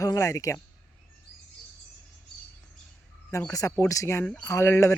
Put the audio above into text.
അനുഭവങ്ങളായിരിക്കാം. നമുക്ക് സപ്പോർട്ട് ചെയ്യാൻ ആളുള്ളവർ.